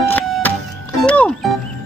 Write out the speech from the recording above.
No.